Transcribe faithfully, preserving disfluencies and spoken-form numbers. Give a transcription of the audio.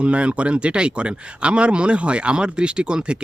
উন্নয়ন করেন, যেটাই করেন, আমার মনে হয় আমার দৃষ্টিকোণ থেকে।